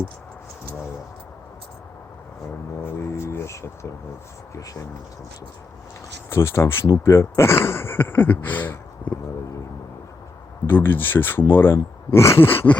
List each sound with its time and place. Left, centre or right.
3.0 s speech: left
4.5 s speech: left
6.3 s speech: left
10.7 s speech: left